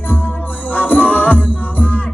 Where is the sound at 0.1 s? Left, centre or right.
Left.